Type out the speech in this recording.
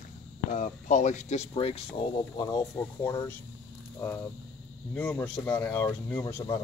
Polished disc brakes on all four corners. Numerous amount of hours, numerous amount of